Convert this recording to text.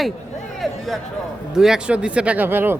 200 দিচ্ছে টাকা ফেরত।